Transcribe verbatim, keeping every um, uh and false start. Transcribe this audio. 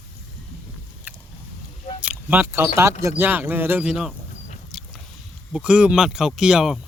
มัดเขาตัดยากๆแน่เด้อพี่น้อง บ่คือมัดเขาเกี่ยว